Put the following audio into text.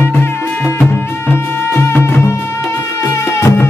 (no speech)